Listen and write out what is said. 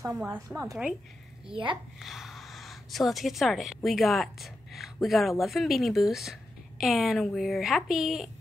From last month, right? Yep. So let's get started. We got 11 Beanie Boos, and we're happy.